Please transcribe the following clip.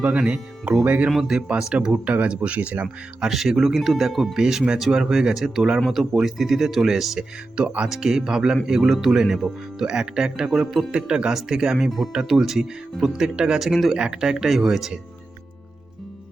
বাগানে গ্রো ব্যাগের মধ্যে 5টা ভুট্টা গাছ বসিয়েছিলাম, আর সেগুলো কিন্তু দেখো বেশ ম্যাচিওর হয়ে গেছে, তোলার মতো পরিস্থিতিতে চলে এসছে। তো আজকে ভাবলাম এগুলো তুলে নেব। তো একটা একটা করে প্রত্যেকটা গাছ থেকে আমি ভুট্টা তুলছি। প্রত্যেকটা গাছে কিন্তু একটা একটাই হয়েছে।